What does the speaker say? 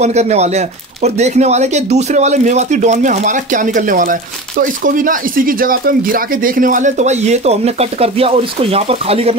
करने वाले हैं और देखने वाले हैं कि दूसरे वाले मेवाती डॉन में हमारा क्या निकलने वाला है। तो इसको भी ना इसी की जगह पे हम गिरा के देखने वाले हैं। तो भाई ये तो हमने कट कर दिया और इसको यहाँ पर खाली करने।